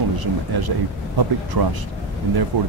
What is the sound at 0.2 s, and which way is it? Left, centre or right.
Speech, right.